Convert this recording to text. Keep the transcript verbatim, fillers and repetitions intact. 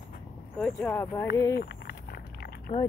Good job, buddy. Good.